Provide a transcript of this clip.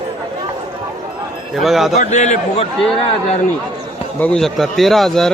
हे बघा आता. फुकट दिले, फुकट, 13,000 नी. बघू शकता, 13,000.